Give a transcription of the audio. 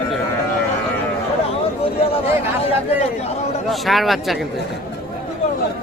ষাঁড় বাচ্চা কিন্তু এটা।